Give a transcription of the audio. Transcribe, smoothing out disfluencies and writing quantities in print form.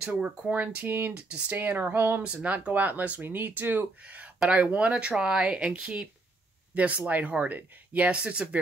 Till we're quarantined, to stay in our homes and not go out unless we need to. But I want to try and keep this lighthearted. Yes, it's a very